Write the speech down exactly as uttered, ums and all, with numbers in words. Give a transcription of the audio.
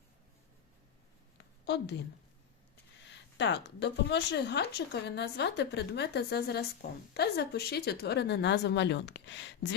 Один. Так, допоможи Ганчикові назвати предмети за зразком та запишіть утворену назву малюнки.